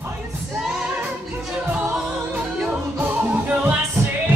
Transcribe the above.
Are you sad 'cause you're on your own? No, I say.